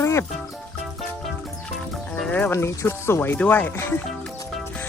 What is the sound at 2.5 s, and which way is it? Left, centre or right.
Speech, left.